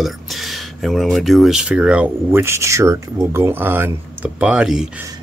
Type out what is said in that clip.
And what I'm going to do is figure out which shirt will go on the body.